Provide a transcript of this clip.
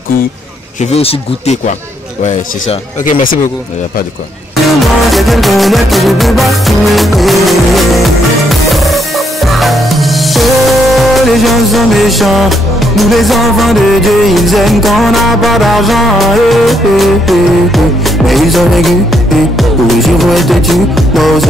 Coup, je veux aussi goûter, quoi. Ouais, c'est ça. Ok, merci beaucoup. Il n'y a pas de quoi. Oh, les gens sont méchants. Nous les enfants de Dieu, ils aiment quand on n'a pas d'argent. Eh, eh, eh, eh. Mais ils ont vécu. Eh. Oui, je vois têtu, moi aussi.